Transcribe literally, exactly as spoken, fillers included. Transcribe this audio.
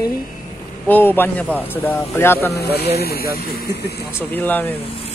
Ini. Oh, bannya Pak, sudah kelihatan. Bannya ini mengganti. Masuk bilang ini.